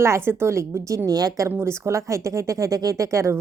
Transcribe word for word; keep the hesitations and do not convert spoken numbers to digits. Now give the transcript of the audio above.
আইসে তলিক বুঝিনি, একার মরিচ খোলা খাইতে খাইতে খাইতে খাইতে একার।